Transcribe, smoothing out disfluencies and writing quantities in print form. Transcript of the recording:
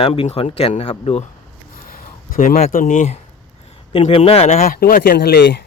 นามบินขอนแก่นนะครับ ดู สวยมากต้นนี้ เป็นเพมหน้านะคะนึกว่าเทียนทะเล